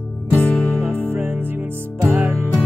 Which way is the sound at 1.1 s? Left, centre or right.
Right.